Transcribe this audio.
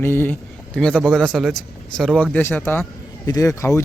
आणि तुम्ही आता बघत असालच, सर्व अगदी असे आता इथे खाऊ.